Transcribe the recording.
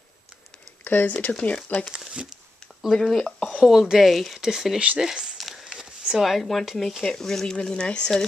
Because it took me like literally a whole day to finish this. So I want to make it really, really nice. So